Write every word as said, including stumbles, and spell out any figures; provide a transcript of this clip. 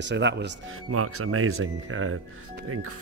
So that was Mark's amazing, uh,